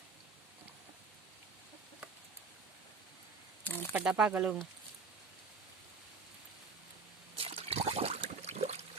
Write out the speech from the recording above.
இப்போ டப்பா கழுவுங்க.